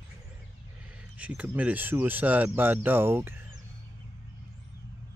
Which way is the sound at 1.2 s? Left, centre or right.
Centre.